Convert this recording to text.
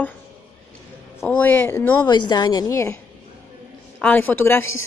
Ovo je novo izdanje, nije? Ali fotografije.